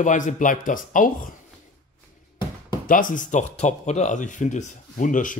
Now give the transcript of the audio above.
Weise bleibt das auch. Das ist doch top, oder? Also ich finde es wunderschön.